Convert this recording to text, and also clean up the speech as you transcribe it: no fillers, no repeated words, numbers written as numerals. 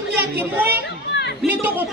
Kimwe. Nĩ.